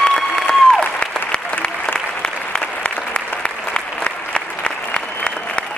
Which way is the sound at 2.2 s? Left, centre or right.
Left.